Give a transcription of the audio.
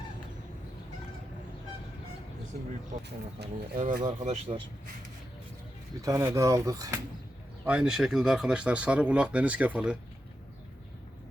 Kesin büyük balık. Evet arkadaşlar. Bir tane daha aldık. Aynı şekilde arkadaşlar, sarı kulak deniz kefali.